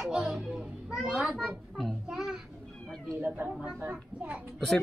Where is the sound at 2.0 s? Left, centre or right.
Centre.